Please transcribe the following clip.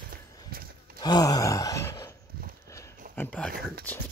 My back hurts.